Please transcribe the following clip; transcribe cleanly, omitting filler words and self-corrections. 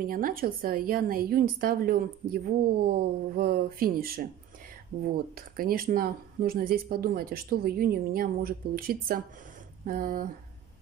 Меня начался, я на июнь ставлю его в финише. Вот. Конечно, нужно здесь подумать, а что в июне у меня может получиться.